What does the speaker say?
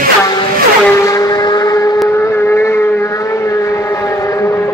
(no speech)